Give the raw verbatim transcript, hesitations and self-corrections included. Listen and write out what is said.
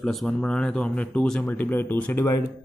Plus one बनाना है तो हमने टू से मल्टीप्लाई, टू से डिवाइड।